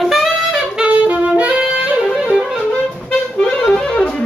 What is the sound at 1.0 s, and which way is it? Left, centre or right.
Saxophone, right.